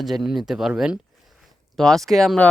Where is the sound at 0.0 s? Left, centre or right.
Centre.